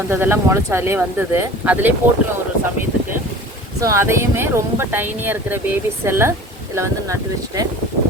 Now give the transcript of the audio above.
வந்ததெல்லாம் முளைச்சி அதிலே வந்தது. அதிலே போட்டுருவேன் ஒரு ஒரு சமயத்துக்கு. ஸோ அதையுமே ரொம்ப டைனியாக இருக்கிற பேபிஸ் எல்லாம் இதில் வந்து நட்டு வச்சுட்டேன்.